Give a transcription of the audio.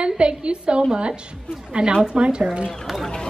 Thank you so much. And now it's my turn.